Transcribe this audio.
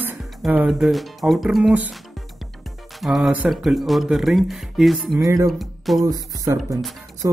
The outermost circle or the ring is made up of serpents. So